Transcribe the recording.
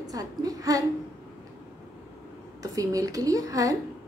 साथ में हर, तो फीमेल के लिए हर।